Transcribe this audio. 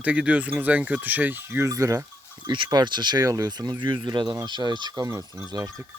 Gidiyorsunuz, en kötü şey 100 lira. 3 parça şey alıyorsunuz, 100 liradan aşağıya çıkamıyorsunuz artık.